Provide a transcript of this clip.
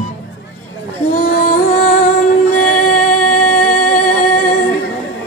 Amen.